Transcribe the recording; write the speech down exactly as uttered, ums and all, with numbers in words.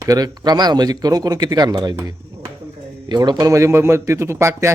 कर प्रमाण म्हणजे करून करून किती करणार आहे ते? एवढं पण काय. एवढं पण म्हणजे मग मग तिथं तू पाक त्या.